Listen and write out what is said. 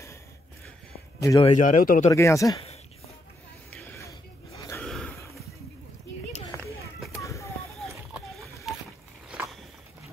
जो जो जा रहे हैं उतर उतर के यहाँ से।